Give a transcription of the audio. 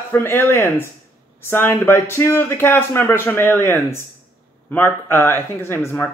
From Aliens, signed by two of the cast members from Aliens. Mark, I think his name is Mark.